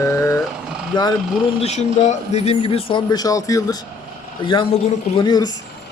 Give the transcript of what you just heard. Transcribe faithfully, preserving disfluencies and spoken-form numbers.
Yani bunun dışında dediğim gibi son beş altı yıldır yan vagonu kullanıyoruz.